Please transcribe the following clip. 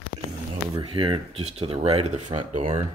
And then over here, just to the right of the front door,